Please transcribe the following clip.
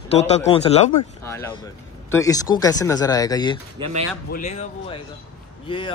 तोता कौन सा, लव बर्ड? हाँ, लव बर्ड। तो इसको कैसे नजर आएगा ये? या मैं आप बोलेगा वो आएगा। ये।